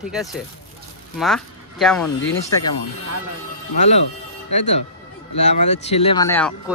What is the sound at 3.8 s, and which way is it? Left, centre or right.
Speech, centre.